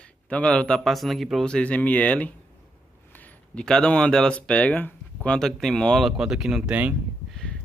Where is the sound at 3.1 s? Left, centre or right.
Left.